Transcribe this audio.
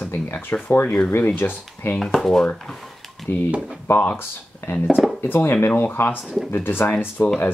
Something extra for. You're really just paying for the box, and it's only a minimal cost. The design is still as